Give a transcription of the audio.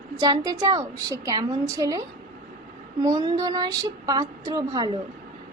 জানতে চাও সে কেমন ছেলে? মন্দ নয় সে পাত্র ভালো।